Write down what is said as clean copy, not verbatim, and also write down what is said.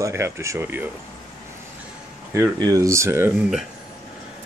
I have to show you. Here is an